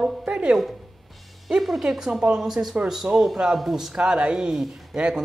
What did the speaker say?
Perdeu. E por que que o São Paulo não se esforçou para buscar aí, quando